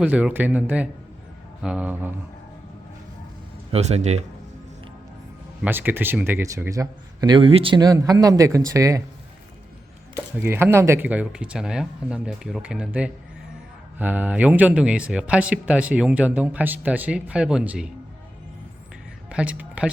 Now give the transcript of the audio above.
이렇게 했는데 여기서 이제 맛있게 드시면 되겠죠, 그죠? 근데 여기 위치는 한남대 근처에 여기 한남대학교가 이렇게 있잖아요. 한남대학교 이렇게 있는데 용전동에 있어요. 80- 용전동 80-8번지.